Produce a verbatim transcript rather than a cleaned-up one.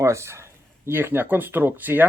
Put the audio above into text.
Ось їхня конструкція.